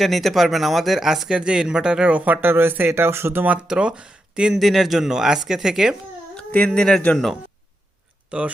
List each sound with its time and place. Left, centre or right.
0.0 s speech: centre
2.1 s speech: right
3.4 s speech: right
3.7 s speech: centre
4.5 s speech: centre
6.5 s speech: centre
8.3 s speech: right